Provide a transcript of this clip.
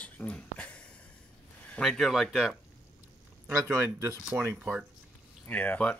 Right there like that. That's the only disappointing part. Yeah. But.